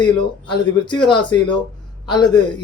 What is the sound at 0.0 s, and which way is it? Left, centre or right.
Speech, centre.